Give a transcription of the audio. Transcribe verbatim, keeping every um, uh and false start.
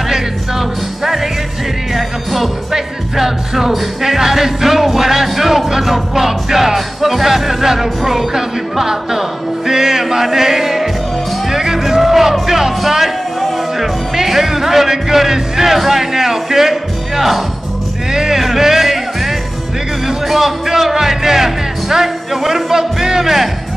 Niggas so that nigga jitty act a fool, faces up too. And I just do what I do, cause I'm fucked up. But that's another rule, cause we popped up. Damn, my nigga. Niggas is fucked up, son. Niggas is feeling good as shit right now, kid. Yo. Damn, man. Niggas is fucked up right now. Yo, where the fuck Bam at?